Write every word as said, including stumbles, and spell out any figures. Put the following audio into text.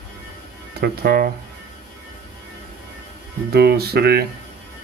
तथा दूसरे।